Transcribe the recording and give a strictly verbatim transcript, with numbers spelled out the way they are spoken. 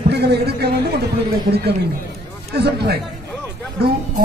புள்ளிகளை எடுக்க வேண்டும், ஒன்று புள்ளிகளை கொடுக்க வேண்டும். Try. Do.